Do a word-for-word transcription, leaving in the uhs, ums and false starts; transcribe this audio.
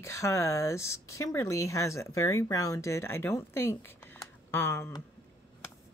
Because Kimberly has it very rounded. I don't think um,